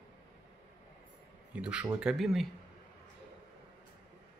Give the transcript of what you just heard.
И душевой кабиной.